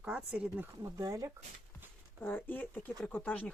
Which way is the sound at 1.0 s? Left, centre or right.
Right.